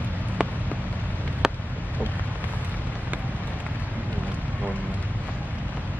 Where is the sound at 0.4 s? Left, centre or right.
Centre.